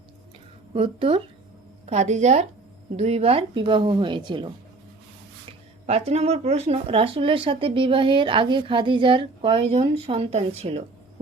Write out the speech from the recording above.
উত্তর, খাদিজার দুইবার বিবাহ হয়েছিল। 5 নম্বর প্রশ্ন, রাসূলের সাথে বিবাহের আগে খাদিজার কয়জন সন্তান ছিল?